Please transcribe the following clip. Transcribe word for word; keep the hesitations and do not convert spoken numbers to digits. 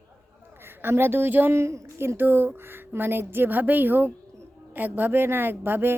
আমরা দুইজন কিন্তু মানে যেভাবেই হোক, একভাবে না একভাবে।